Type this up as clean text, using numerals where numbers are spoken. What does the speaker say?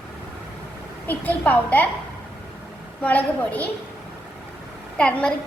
Pickle powder, മുളക് പൊടി, turmeric.